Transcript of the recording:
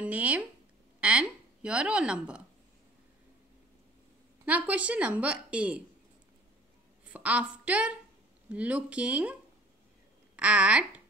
Name and your roll number. Now question number A. After looking at